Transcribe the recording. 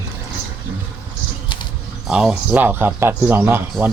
เอาเล่าขาดปัดพี่น้องเนาะวัน